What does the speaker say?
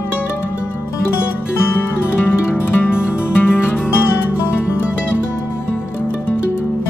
(no speech)